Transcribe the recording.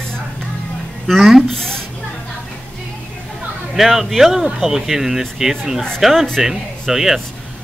Oops. Now, the other Republican in this case in Wisconsin, so yes,